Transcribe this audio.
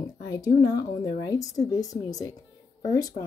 I do not own the rights to this music. First.